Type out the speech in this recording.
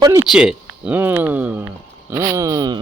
নিচ্ছে। হুম হুম।